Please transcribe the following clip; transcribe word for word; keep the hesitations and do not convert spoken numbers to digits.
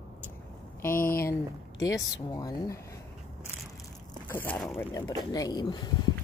And this one, because I don't remember the name.